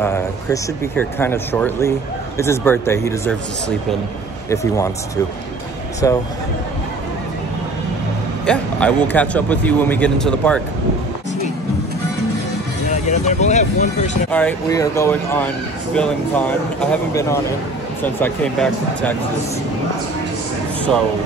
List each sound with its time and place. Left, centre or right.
0.0 s speech: centre
4.5 s speech: centre
8.5 s speech: centre
12.9 s speech: left
14.3 s speech: centre